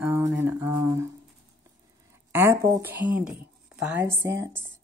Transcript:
On and on. Apple candy, 5 cents.